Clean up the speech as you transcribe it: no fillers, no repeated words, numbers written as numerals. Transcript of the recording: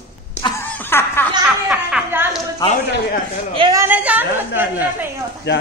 यार ये मैंने जानबूझ के दिया, आउट हो गया, चलो। ये मैंने जानबूझ के दिया, नहीं होता।